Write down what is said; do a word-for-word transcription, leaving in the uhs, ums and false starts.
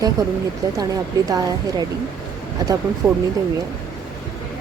करून घेतल्यात आणि आपली डाळ आहे रेडी. आता आपण फोडणी देऊया.